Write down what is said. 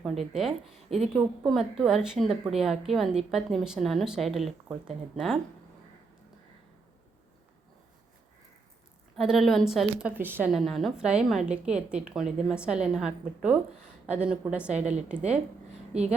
ಇಟ್ಕೊಂಡಿದ್ದೆ. ಇದಕ್ಕೆ ಉಪ್ಪು ಮತ್ತು ಅರಿಶಿಣದ ಪುಡಿ ಹಾಕಿ ಒಂದು 20 ನಿಮಿಷ ನಾನು ಸೈಡಲ್ಲಿ ಇಟ್ಕೊಳ್ತೇನೆ ಇದನ್ನ. ಅದರಲ್ಲಿ ಒಂದು ಸ್ವಲ್ಪ ಫಿಶನ್ನು ನಾನು ಫ್ರೈ ಮಾಡಲಿಕ್ಕೆ ಎತ್ತಿಟ್ಕೊಂಡಿದ್ದೆ. ಮಸಾಲೆನ ಹಾಕಿಬಿಟ್ಟು ಅದನ್ನು ಕೂಡ ಸೈಡಲ್ಲಿಟ್ಟಿದ್ದೆ. ಈಗ.